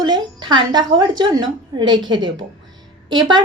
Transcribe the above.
তুলে ঠান্ডা হওয়ার জন্য রেখে দেব। এবার।